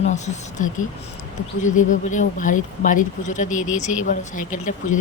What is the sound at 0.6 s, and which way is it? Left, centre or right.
Speech, left.